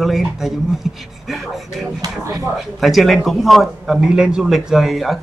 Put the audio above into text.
Lên, thầy chưa lên cúng thôi, còn đi lên du lịch rồi.